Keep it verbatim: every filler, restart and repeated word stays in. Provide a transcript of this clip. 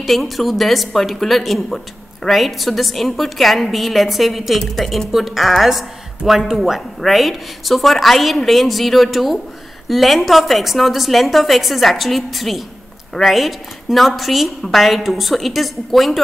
Through this particular input, right? So this input can be, let's say we take the input as one to one, right? So for I in range zero to length of x, now this length of x is actually three, right? Now three by two, so it is going to